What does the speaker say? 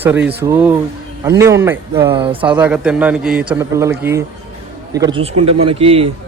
గ్రోసరీసు అన్నీ ఉన్నాయి. సరదాగా తినడానికి చిన్నపిల్లలకి. ఇక్కడ చూసుకుంటే మనకి.